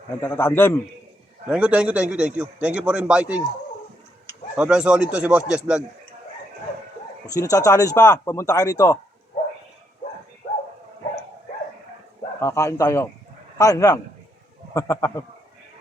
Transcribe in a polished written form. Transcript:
Ayan tayo tandem. Thank you, thank you, thank you, thank you. Thank you for inviting. Sobrang solid to si Boss Jess Vlog. Kung sino cha-challenge pa, pumunta kayo rito. Kakain tayo. Kain lang.